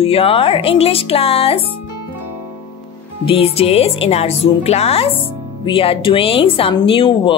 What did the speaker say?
Your English class. These days in our Zoom class, we are doing some new work.